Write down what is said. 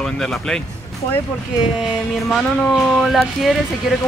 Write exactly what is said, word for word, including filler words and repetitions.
Vender la Play? Joder, porque mi hermano no la quiere, se quiere